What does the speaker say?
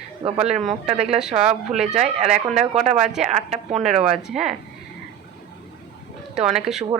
গোপালের মুখটা দেখলে সব ভুলে যায়। আর এখন দেখো কটা বাজে, 8:15 বাজে। হ্যাঁ, তো অনেকে শুভ।